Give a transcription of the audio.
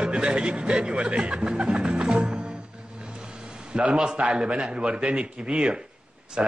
ده هيجي تاني ولا إيه؟ ده المصنع اللي بناه الورداني الكبير سنة.